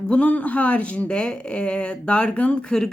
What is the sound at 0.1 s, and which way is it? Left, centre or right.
Speech, left.